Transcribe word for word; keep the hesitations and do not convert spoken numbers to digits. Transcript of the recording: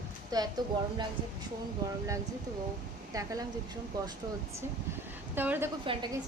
তো এত গরম লাগছে, ভীষণ গরম লাগছে। তো দেখালাম যে ভীষণ কষ্ট হচ্ছে। তারপরে দেখো ফ্যানটাকে।